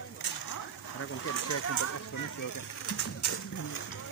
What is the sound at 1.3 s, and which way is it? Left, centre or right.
Speech, left.